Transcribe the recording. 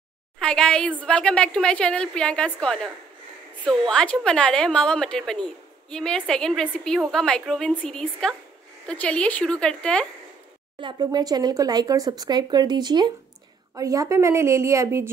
Hi guys, welcome back to my channel Priyanka's corner. So आज हम बना रहे हैं मावा मटर पनीर। ये मेरा सेकंड रेसिपी होगा माइक्रोवेव सीरीज़ का। तो चलिए शुरू करते हैं। आप लोग मेरे चैनल को लाइक और सब्सक्राइब कर दीजिए। और यहाँ पे मैंने ले लिया अभी।